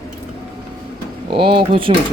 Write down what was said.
그렇지, 그렇지.